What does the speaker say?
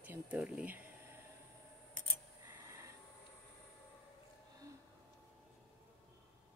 हम तोड़ लिए।